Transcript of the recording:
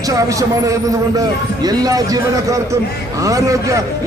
ആവശ്യമാണ് എന്നതുകൊണ്ട് എല്ലാ ജീവനക്കാർക്കും ആരോഗ്യ.